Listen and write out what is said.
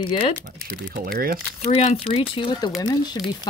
Be good. That should be hilarious. 3 on 3 too with the women should be fun.